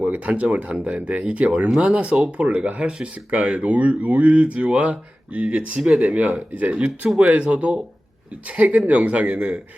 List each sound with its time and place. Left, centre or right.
0.0 s speech: right